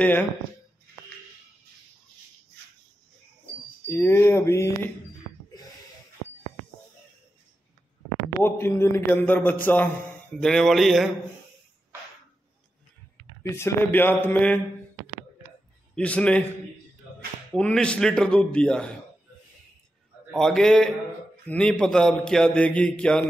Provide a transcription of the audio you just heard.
है। ये अभी 2-3 दिन के अंदर बच्चा देने वाली है। पिछले ब्यात में इसने 19 लीटर दूध दिया है। आगे नहीं पता अब क्या देगी क्या।